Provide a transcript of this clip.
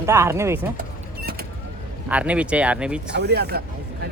आर्णे beach ना, आर्णे beach आहे, आर्णे beach.